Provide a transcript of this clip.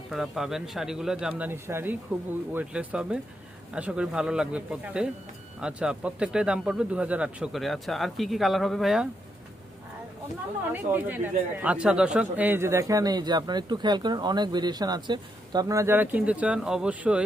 আপনারা পাবেন শাড়িগুলো, জামদানি শাড়ি, খুব ওয়েটলেস হবে, আশা করি ভালো লাগবে পরতে। আচ্ছা, প্রত্যেকটাই দাম পড়বে 2800 করে। আচ্ছা, আর কি কি কালার হবে ভাইয়া? অন্যান্য অনেক ডিজাইন আছে। আচ্ছা দর্শক, এই যে দেখেন, এই যে আপনারা একটু খেয়াল করেন, অনেক ভেরিয়েশন আছে। তো আপনারা যারা কিনতে চান অবশ্যই।